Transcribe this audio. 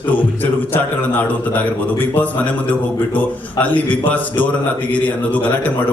ಹುಚ್ಚಾಟಗಳನ್ನ ಆಡುವಂತದ್ದಾಗಿರ್ಬೋದು, big boss ಮನೆ ಮುಂದೆ ಹೋಗ್ಬಿಟ್ಟು ಅಲ್ಲಿ big boss door ಅನ್ನ ತೆಗೀರಿ ಅನ್ನೋದು, ಗಲಾಟೆ ಮಾಡುವ.